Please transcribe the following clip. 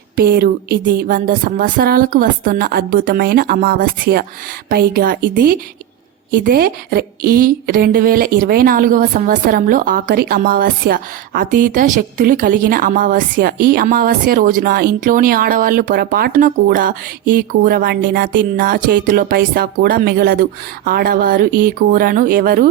పేరు. ఇది 100 సంవత్సరాలకు వస్తున్న అద్భుతమైన అమావాస్య. పైగా ఇదే ఈ 2024వ సంవత్సరంలో ఆఖరి అమావాస్య, అతీత శక్తులు కలిగిన అమావాస్య. ఈ అమావాస్య రోజున ఇంట్లోని ఆడవాళ్ళు పొరపాటున కూడా ఈ కూర వండిన తిన్న చేతిలో పైసా కూడా మిగలదు. ఆడవారు ఈ కూరను ఎవరు.